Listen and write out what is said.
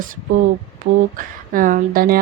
పసుపు, ఉప్పు, ధనియాల.